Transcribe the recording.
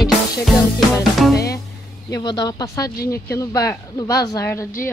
Gente, tô chegando aqui em Vale da Fé e eu vou dar uma passadinha aqui no bazar da Diana.